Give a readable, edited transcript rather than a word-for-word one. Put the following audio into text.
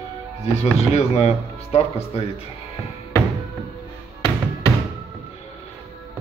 Здесь вот железная вставка стоит.